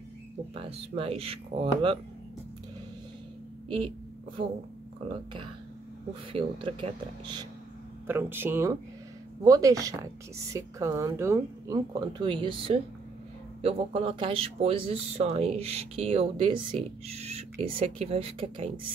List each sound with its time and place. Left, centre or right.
0.7 s speech: right
3.6 s speech: right
5.0 s speech: right
8.1 s a woman's voice: centre; by 18.7 s right